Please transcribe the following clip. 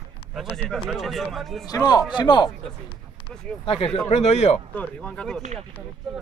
Simo, Simo! Dai che prendo io. Torri, manca Torri.